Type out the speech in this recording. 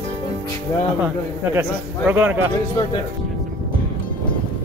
No, we're going. No, gracias. We're going to go. Buena suerte.